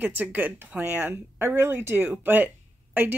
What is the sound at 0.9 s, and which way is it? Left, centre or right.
Speech, right.